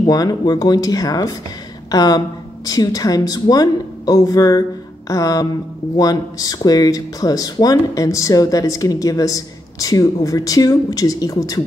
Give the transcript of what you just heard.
1, we're going to have 2 times 1 over 1 squared plus 1, and so that is going to give us 2 over 2, which is equal to